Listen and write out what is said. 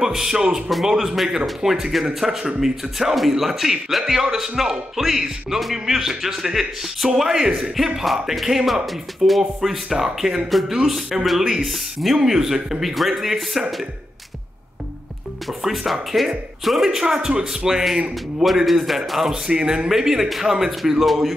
Book shows, promoters make it a point to get in touch with me to tell me, Lateef, let the artists know, please, no new music, just the hits. So why is it hip hop that came out before freestyle can produce and release new music and be greatly accepted, but freestyle can't? So let me try to explain what it is that I'm seeing, and maybe in the comments below you